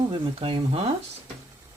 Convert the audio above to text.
Вимикаємо газ.